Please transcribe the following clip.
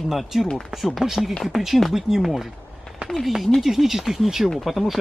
Одна — террор. Все, больше никаких причин быть не может. Никаких, ни технических, ничего, потому что